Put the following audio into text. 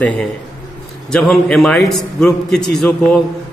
हैं। जब हम एमाइड्स ग्रुप की चीज़ों को